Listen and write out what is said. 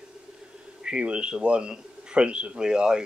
She was the one principally I